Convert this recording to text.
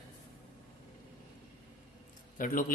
તો એટલું.